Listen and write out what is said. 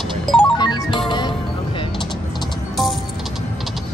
Pennies made that? Okay.